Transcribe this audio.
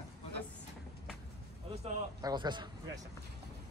はい、お疲れ様でした。